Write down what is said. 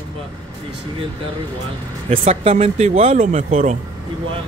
Y sigue el carro igual. ¿Exactamente igual o mejoró? Igual.